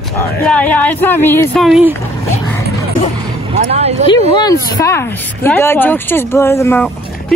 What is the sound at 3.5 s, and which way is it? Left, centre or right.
Vehicle, right.